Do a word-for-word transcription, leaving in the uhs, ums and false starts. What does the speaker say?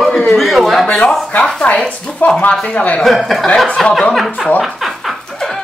Trio, A melhor carta X do formato, hein, galera? Decks rodando muito forte.